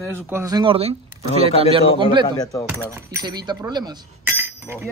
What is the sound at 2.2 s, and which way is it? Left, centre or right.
Speech, centre.